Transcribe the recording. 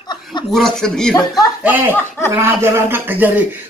Murah sendiri. Kurang ajar angkat ke jari.